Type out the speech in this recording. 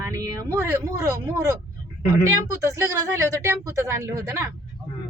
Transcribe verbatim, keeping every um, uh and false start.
आणि मोहर मोहर मोहर टेम्पोतच लग्न झाले होतं, टेम्पोतच आणलं होतं ना. हम्म.